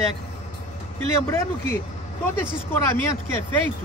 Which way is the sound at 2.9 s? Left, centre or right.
Centre.